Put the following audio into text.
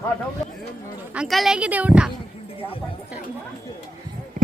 Uncle, ಹೇಗಿದೆ ಊಟ?